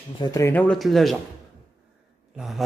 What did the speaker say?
فاترينا ولا ثلاجه.